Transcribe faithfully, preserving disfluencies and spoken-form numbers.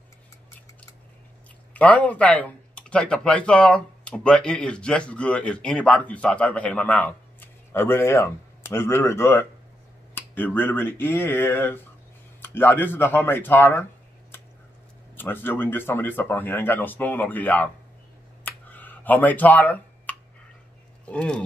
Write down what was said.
I ain't gonna say take the place of, but it is just as good as any barbecue sauce I've ever had in my mouth. I really am. It's really, really good. It really, really is. Y'all, this is the homemade tartar. Let's see if we can get some of this up on here. I ain't got no spoon over here, y'all. Homemade tartar. Mmm.